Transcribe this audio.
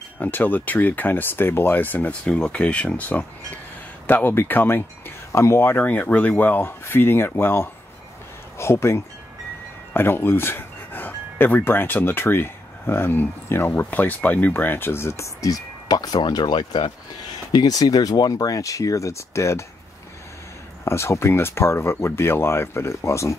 until the tree had kind of stabilized in its new location. So that will be coming. I'm watering it really well, feeding it well, hoping I don't lose every branch on the tree and, you know, replaced by new branches. These buckthorns are like that. You can see there's one branch here that's dead. I was hoping this part of it would be alive, but it wasn't.